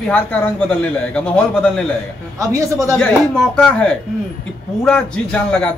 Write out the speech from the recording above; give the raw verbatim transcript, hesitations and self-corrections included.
बिहार का रंग बदलने लगेगा, माहौल बदलने लगेगा। अब ये से बदल यही मौका है कि पूरा जी जान लगा।